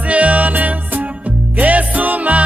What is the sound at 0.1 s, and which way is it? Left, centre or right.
Music, right.